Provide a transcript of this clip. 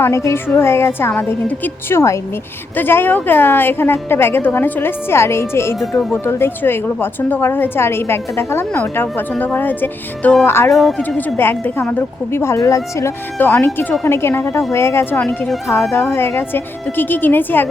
অনেকেরই শুরু হয়ে গেছে, আমাদের কিন্তু কিচ্ছু হয়নি। তো যাই হোক, এখানে একটা ব্যাগের দোকানে চলে এসেছি। আর এই যে এই দুটো বোতল দেখছো, এগুলো পছন্দ করা হয়েছে। আর এই ব্যাগটা দেখালাম না, ওটাও পছন্দ করা হয়েছে। তো আরও কিছু কিছু ব্যাগ দেখে আমাদের খুবই ভালো লাগছিল। তো অনেক কিছু ওখানে কেনাকাটা হয়ে গেছে, অনেক কিছু খাওয়া দাওয়া হয়ে গেছে। তো কী কী কিনেছি।